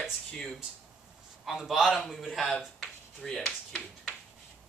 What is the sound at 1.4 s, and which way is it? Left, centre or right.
A man's voice, centre.